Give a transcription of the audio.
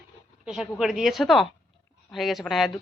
Pressure কুকারে দিয়েছে তো হয়ে গেছে প্রায়।